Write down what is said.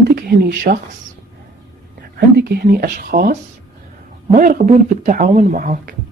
عندك هني شخص، عندك هني أشخاص ما يرغبون في التعاون معاك.